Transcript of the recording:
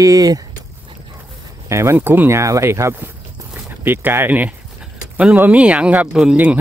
ให้มันคุ้มหญ้าไว้ครับ ปีกายนี่ มันบ่มีหยังครับ พุ่นยิ่ง